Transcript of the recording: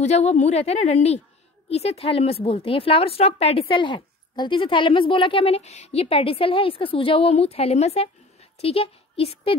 सूजा हुआ मुंह रहता है ना, डंडी, इसे थैलेमस बोलते हैं। Flower stock pedicel है, गलती से थैलेमस बोला क्या मैंने, ये पेडिसल है, इसका सूजा हुआ मुंह थैलेमस है, ठीक है। इस पे।